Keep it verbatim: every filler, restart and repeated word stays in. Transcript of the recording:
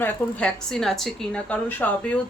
এখন ভ্যাকসিন আছে কি না, কারণ সবেও।